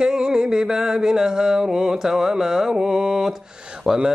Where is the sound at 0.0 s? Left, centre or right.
Centre.